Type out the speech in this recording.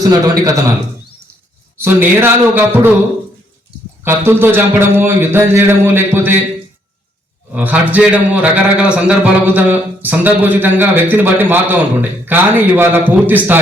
చూస్తున్నటువంటి కథనాలు. సో నేరాలు ఒకప్పుడు కత్తులతో చంపడము, యుద్ధం చేయడము, లేకపోతే హర్ట్ చేయడము, రకరకాల సందర్భోచితంగా వ్యక్తిని బట్టి మారుతూ ఉంటుండే. కానీ ఇవాళ పూర్తి స్థాయి.